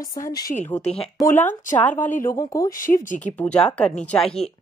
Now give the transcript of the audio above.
सहनशील होते हैं। मूलांक 4 वाले लोगों को शिव जी की पूजा करनी चाहिए।